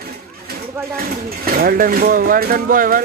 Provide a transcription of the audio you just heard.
Well done boy, well done boy, well.